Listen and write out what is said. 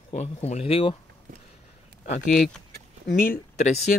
Como les digo, aquí 1300.